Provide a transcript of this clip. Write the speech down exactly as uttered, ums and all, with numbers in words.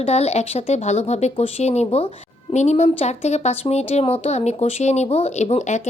ডাল একসাথে ভালোভাবে কষিয়ে নিব। মিনিমাম চার থেকে পাঁচ মিনিটের মতো আমি কষিয়ে নিব এবং এক।